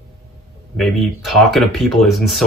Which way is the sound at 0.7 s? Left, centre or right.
Centre.